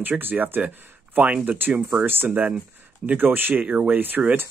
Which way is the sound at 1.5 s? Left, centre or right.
Right.